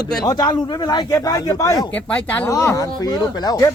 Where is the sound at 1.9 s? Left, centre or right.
Left.